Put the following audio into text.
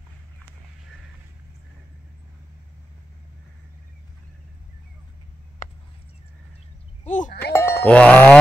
오! 와.